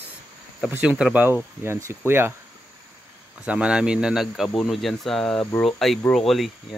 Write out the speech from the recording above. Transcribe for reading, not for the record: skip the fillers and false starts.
Tapos yung trabaho, yan si Kuya. Kasama namin na nag-abono dyan sa broccoli. Yan.